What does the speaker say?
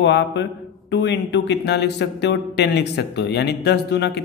आप 2 इंटू कितना लिख सकते हो, 10 लिख सकते हो, यानी 10 दूना।